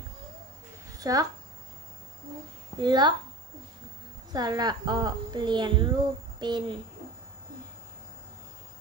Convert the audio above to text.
ช็อก ล็อก สระอเปลี่ยนรูปเป็น